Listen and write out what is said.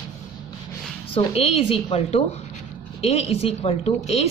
So A is equal to A.